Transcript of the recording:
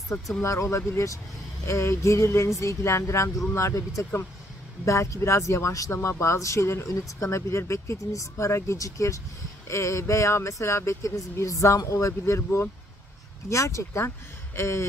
Satımlar olabilir, gelirlerinizi ilgilendiren durumlarda bir takım belki biraz yavaşlama, bazı şeylerin önü tıkanabilir, beklediğiniz para gecikir veya mesela beklediğiniz bir zam olabilir bu. Gerçekten.